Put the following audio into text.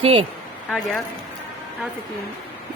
เค เอาเดี๋ยว เอาสกิน